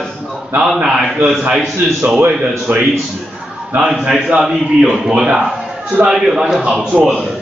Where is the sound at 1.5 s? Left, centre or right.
Centre.